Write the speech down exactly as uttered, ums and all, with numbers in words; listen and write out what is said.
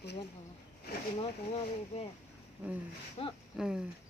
เพื่อนเขากินน้อยก็ง่ายไปอีกแบบ อืม เนาะ อืม